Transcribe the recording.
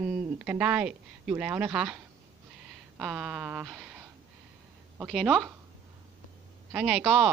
กันได้อยู่แล้วนะคะ โอเคเนาะ ถ้าไงก็